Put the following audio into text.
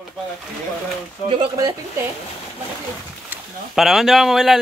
Yo creo que me despinté. ¿Para dónde vamos a ver la